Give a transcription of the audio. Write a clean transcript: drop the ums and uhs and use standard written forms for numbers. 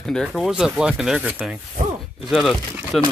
And Decker? What was that Black & Decker thing? Oh. Is that a